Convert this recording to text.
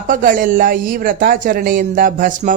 ಪಾಪಗಳೆಲ್ಲ ಈ ವ್ರತಾಚರಣೆಯಿಂದ ಭಸ್ಮ.